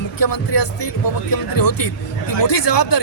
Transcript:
मुख्यमंत्री असतील, उपमुख्यमंत्री होतील, ती मोठी जबाबदारी.